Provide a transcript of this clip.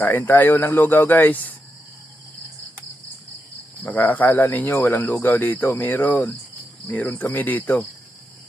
Kain tayo ng lugaw, guys. Baka akala ninyo walang lugaw dito. Meron. Meron kami dito.